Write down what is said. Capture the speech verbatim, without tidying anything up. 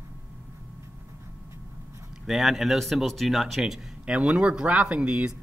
Than, and those symbols do not change. And when we're graphing these,